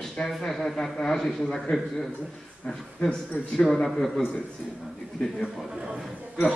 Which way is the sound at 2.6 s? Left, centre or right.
Centre.